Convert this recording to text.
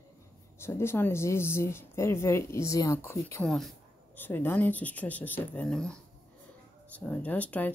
So this one is easy, very, very easy and quick one. So you don't need to stress yourself anymore. So just try.